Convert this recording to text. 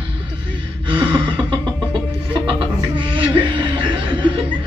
What the freak? Fuck.